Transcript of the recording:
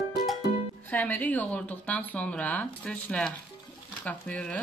Xəmiri yoğurduqdan sonra streçlə qapayırıq.